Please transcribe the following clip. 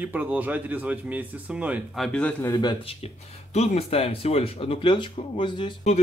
И продолжайте рисовать вместе со мной. Обязательно, ребяточки. Тут мы ставим всего лишь одну клеточку вот здесь. Тут